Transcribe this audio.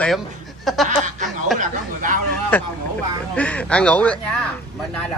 Tiệm. Ăn ngủ là có người bao luôn á, bao ngủ bao luôn. Ăn ngủ nha. Mình nay là.